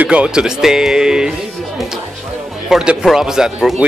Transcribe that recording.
To go to the stage for the props that we